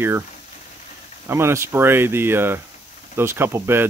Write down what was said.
Here, I'm going to spray the those couple beds.